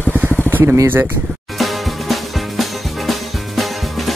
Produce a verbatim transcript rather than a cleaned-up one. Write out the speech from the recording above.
Cue the music.